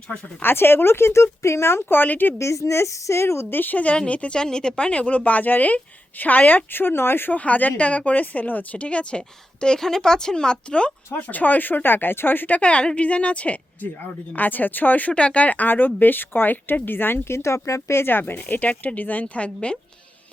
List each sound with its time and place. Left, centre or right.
0.4 s speech: left
2.4 s a woman's voice: left
3.5 s a woman's voice: left
3.9 s speech: left
6.7 s speech: left
7.3 s a woman's voice: left
11.1 s a woman's voice: left
12.5 s a woman's voice: left
15.1 s a woman's voice: left
17.3 s a woman's voice: left